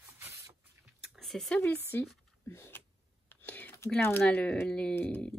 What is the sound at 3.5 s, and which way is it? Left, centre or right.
Whispering, left.